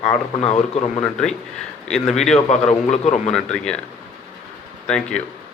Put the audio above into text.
Order பண்ண அவருக்கும் ரொம்ப நன்றி. இந்த வீடியோவை பார்க்குற உங்களுக்கும் ரொம்ப நன்றிங்க. Thank you.